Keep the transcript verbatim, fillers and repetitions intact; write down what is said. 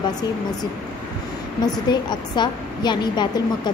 से मस्जिद मस्जिद अक्सा यानी बैतुल।